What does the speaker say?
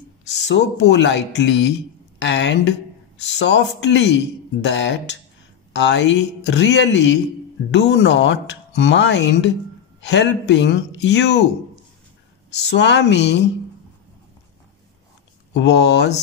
So politely and softly that I really do not mind helping you. Swami was.